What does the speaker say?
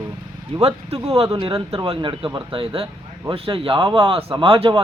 ಇವತ್ತಿಗೂ ಅದು ನಿರಂತರವಾಗಿ ನಡ್ಕೊ ಬರ್ತಾ ಇದೆ. ಬಹುಶಃ ಯಾವ ಸಮಾಜವಾದಿ.